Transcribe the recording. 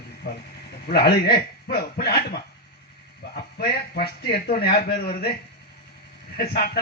புள்ள அழுகு, புள்ள ஆட்டுமா. அப்பயே ஃபர்ஸ்ட் எடுத்தோன்னு யார் பேர் வருது? சாத்தான்.